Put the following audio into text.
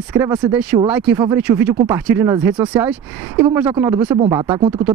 Inscreva-se, deixe o like, favorite o vídeo, compartilhe nas redes sociais e vamos ajudar o canal do Bruce a bombar, tá? Conto com toda